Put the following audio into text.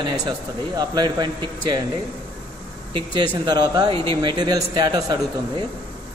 అనేసి వస్తుంది. అప్లైడ్ పైన టిక్ చేయండి. టిక్ చేసిన తర్వాత ఇది మెటీరియల్ స్టేటస్ అడుగుతుంది.